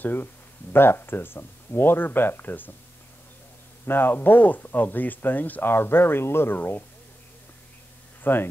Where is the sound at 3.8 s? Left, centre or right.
Left.